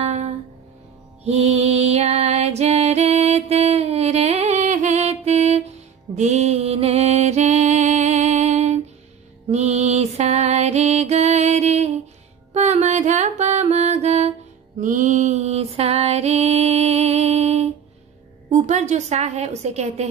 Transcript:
हिया जरत रहत दिन रैन, नी सा रे ग रे प म ध प म ग नी सा रे। ऊपर जो सा है उसे कहते